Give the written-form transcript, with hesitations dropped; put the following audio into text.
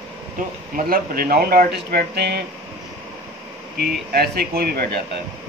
तो मतलब renowned artist बैठते हैं कि ऐसे कोई भी बैठ जाता है?